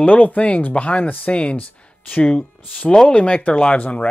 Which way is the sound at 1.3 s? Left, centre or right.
Left.